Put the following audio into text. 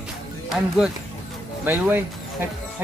I'm good. By the way, have